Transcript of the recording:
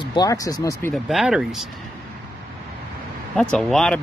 Boxes must be the batteries. That's a lot of